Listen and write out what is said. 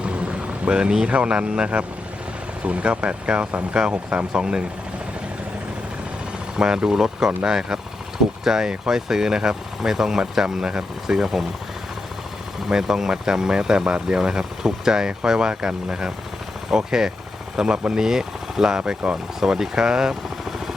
เบอร์นี้เท่านั้นนะครับ 0989396321 มาดูรถก่อนได้ครับ ถูกใจค่อยซื้อนะครับ ไม่ต้องมัดจำนะครับ ซื้อกับผม ไม่ต้องมัดจำแม้แต่บาทเดียวนะครับ ถูกใจค่อยว่ากันนะครับ โอเคสำหรับวันนี้ลาไปก่อน สวัสดีครับ